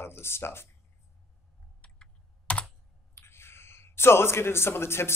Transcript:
Of this stuff. So let's get into some of the tips.